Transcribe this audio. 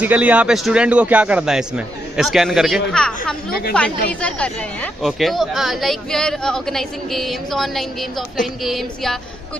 Basically यहाँ पे student को क्या करना है इसमें स्कैन करके? हाँ, हम लोग फंड रेजर कर रहे हैं। तो like we are organizing games, online games, offline games या कुछ।